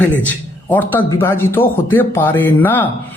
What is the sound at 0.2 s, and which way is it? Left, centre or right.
Speech, centre.